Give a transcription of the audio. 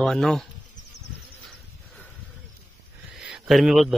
भावांनो, गर्मी बहुत.